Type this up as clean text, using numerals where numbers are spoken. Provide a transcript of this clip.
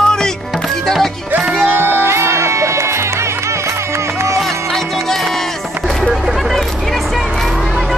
りいただき、今日は最高です。またいらっしゃいね。